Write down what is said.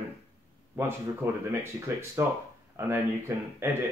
Once you've recorded the mix, you click stop, and then you can edit.